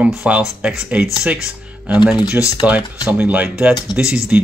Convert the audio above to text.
Files x86, and then you just type something like that. This is the